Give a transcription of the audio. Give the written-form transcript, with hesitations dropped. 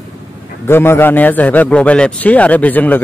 गोमो गानाया जाहैबाय global FC आरो बेजों लोगोसे।